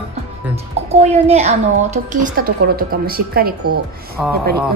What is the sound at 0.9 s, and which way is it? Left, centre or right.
A woman's voice, centre.